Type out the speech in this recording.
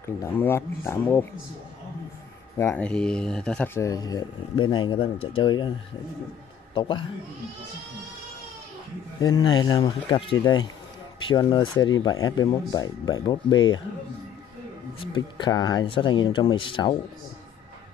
80W 8 ôm. Các bạn này thì ta thật bên này người ta còn chơi đó, tốt quá. Bên này là một cái cặp gì đây? Pioneer series 7 SB17 71B Speaker 2 xuất 2016.